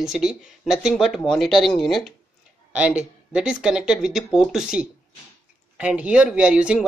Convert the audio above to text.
LCD, nothing but monitoring unit, and that is connected with the port to C. And here we are using